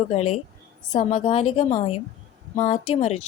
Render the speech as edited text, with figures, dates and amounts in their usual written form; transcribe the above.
കളെ സമകാലികമായും മാറ്റിമറിച്ചു.